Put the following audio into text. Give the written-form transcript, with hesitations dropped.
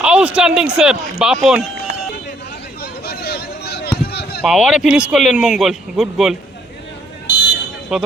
Outstanding save Bapan. পাওয়ারে finish করলেন মঙ্গল, good গোল। প্রথম।